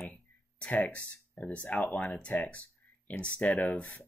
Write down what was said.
text or this outline of text instead of